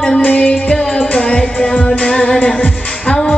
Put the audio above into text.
Make up right now, now, now. I